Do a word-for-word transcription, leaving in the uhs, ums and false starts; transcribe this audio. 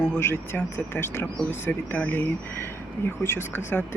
Мого життя, це теж трапилося в Італії. Я хочу сказати.